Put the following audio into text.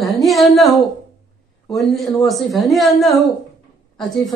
هنيئا له، والوصيف هنيئا له.